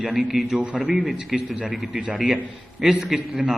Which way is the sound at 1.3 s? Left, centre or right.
Centre.